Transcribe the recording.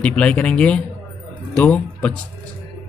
Multiply करेंगे तो।